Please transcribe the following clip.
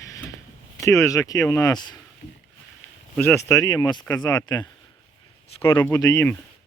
Ці лежаки у нас вже старі, можна сказати. Скоро буде їм.